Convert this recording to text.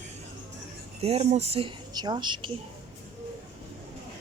Термоси, чашки.